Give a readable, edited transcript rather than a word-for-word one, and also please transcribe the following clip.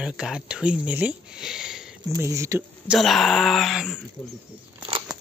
আৰু গা ধুই মেলি মেজিটো জ্বলাম।